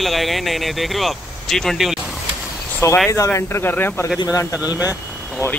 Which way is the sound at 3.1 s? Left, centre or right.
Left.